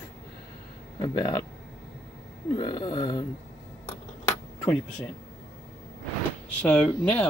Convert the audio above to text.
about 20%. So now